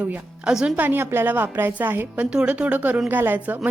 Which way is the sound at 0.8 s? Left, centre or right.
Right.